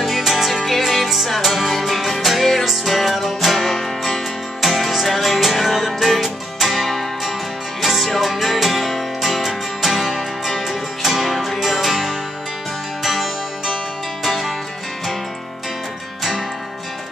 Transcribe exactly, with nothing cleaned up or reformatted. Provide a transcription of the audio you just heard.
You can take any time, don't be afraid to sweat or run. 'Cause at the end of the day, it's your name. It'll carry on.